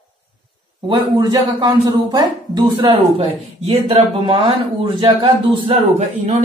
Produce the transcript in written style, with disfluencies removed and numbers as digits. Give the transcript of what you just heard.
वह ऊर्जा का कौन सा रूप है? दूसरा रूप है। ये द्रव्यमान ऊर्जा का दूसरा रूप है। इन्होंने।